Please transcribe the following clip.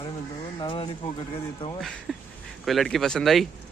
नाना नानी फोकट का देता हूँ। कोई लड़की पसंद आई?